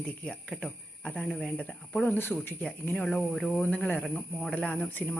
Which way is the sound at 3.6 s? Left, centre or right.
Left.